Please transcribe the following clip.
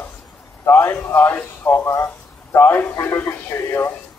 Dein Reich komme, dein Wille geschehe,